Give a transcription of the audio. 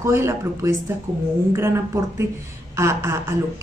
Coge la propuesta como un gran aporte a lo